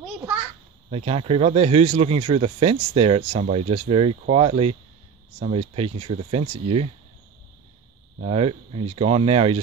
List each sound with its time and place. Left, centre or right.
0.8 s speech: right
8.2 s speech: right